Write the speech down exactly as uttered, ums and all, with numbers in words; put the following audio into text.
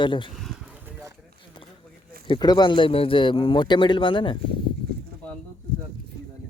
इकडं बांधलंय म्हणजे मोठ्या मेडील बांधा ना. बांधलं होतं. झाले.